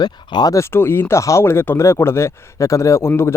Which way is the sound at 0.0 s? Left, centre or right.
Left.